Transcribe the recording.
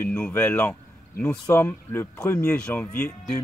Nouvel An. Nous sommes le 1er janvier.